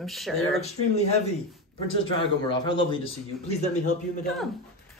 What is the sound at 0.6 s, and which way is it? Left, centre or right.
Speech, left.